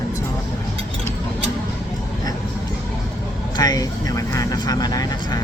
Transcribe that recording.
ชอบนะคะ อ่ะ ใครอยากมาทานนะคะมาได้นะคะ